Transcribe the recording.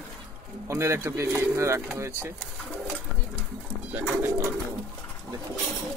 অন্যের একটা বেবি এখানে রাখা হয়েছে, দেখাতে পারবো, দেখুন।